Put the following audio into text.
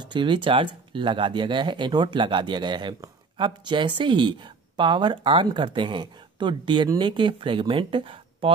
Positively charge लगा दिया गया है, एनोड लगा दिया गया है। अब जैसे ही पावर ऑन करते हैं तो डीएनए के फ्रेगमेंट।